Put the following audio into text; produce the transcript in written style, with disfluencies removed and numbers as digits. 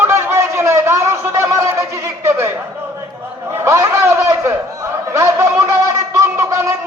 कुठंच प्यायची नाही. दारू सुद्धा मराठ्याची जिंकते. बाहेर जायचं नाही तर मुंडावाडीत दोन दुकान आहेत.